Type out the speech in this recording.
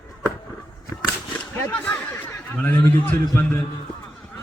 വളരെ മികച്ചൊരു പന്ത്.